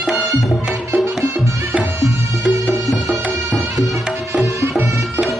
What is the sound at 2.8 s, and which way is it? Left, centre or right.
Music, centre.